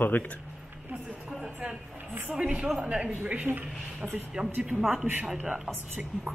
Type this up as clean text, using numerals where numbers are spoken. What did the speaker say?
Verrückt. Ich muss jetzt kurz erzählen, es ist so wenig los an der Immigration, dass ich am Diplomatenschalter auschecken konnte.